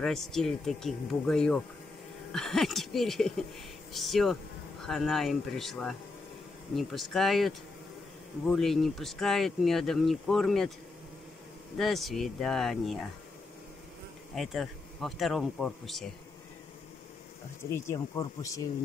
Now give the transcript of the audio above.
Растили таких бугаев. А теперь все, хана им пришла. Не пускают, в улей не пускают, медом не кормят. До свидания. Это во втором корпусе. В третьем корпусе.